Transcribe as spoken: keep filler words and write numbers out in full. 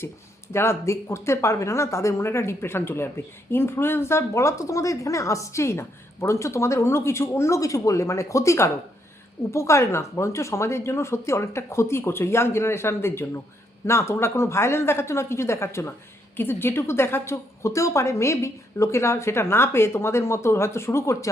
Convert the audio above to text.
যারা দেখ করতে পারবে না না তাদের মনে একটা ডিপ্রেশন চলে আসবে। ইনফ্লুয়েন্সার বলা তো তোমাদের এখানে আসছেই না, বরঞ্চ তোমাদের অন্য কিছু অন্য কিছু বললে মানে ক্ষতিকারক, উপকার না, বরঞ্চ সমাজের জন্য সত্যি অনেকটা ক্ষতি করছো ইয়াং জেনারেশনদের জন্য। না, তোমরা কোনো ভায়োলেন্স দেখাচ্ছ না, কিছু দেখাচ্ছ না, কিন্তু যেটুকু দেখাচ্ছ হতেও পারে মেবি লোকেরা সেটা না পেয়ে তোমাদের মতো হয়তো শুরু করছে।